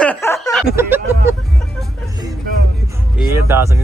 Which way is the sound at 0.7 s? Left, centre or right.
Centre.